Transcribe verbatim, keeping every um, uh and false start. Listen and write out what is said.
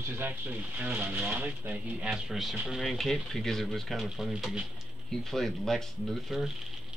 Which is actually kind of ironic that he asked for a Superman cape, because it was kind of funny because he played Lex Luthor.